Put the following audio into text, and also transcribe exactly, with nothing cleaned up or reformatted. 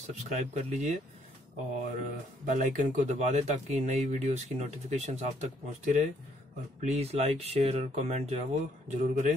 Subscribe कर लीजिए और बेल आइकन को दबा दें ताकि नई वीडियोस की नोटिफिकेशंस आप तक पहुंचती रहे। और please like, share और कमेंट जो है वो ज़रूर करें।